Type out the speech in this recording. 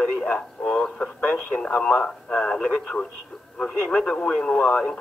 Beri ah oo suspension ama laga joojiyo. Muhiimadda u weyn waa.